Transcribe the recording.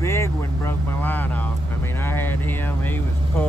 Big one broke my line off. I mean, I had him, he was